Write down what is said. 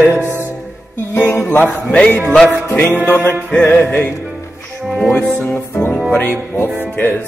ייִנגלעך, מיידלעך, קינד און קייט, שמועסן פֿון פּריבאָווקעס.